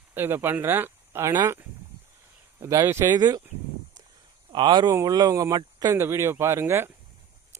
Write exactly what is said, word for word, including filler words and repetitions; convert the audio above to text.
இதை பண்ணுறேன். ஆனால் தயவுசெய்து ஆர்வம் உள்ளவங்க மட்டும் இந்த வீடியோ பாருங்கள்.